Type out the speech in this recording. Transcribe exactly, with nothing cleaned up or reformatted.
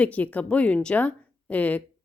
Dakika boyunca e,